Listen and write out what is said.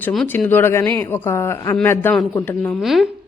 చిన్న దూడగానే ఒక అమ్మేద్దాం అనుకుంటున్నాము.